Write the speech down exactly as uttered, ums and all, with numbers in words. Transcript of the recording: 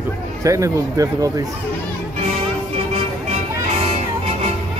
Technical difficulties.